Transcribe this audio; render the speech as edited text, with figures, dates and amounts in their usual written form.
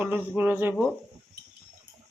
হলুদ গুঁড়ো দেব।